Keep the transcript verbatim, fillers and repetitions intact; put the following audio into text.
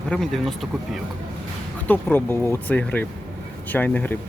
Гривень дев'яносто копійок. Хто пробував цей гриб? Чайний гриб?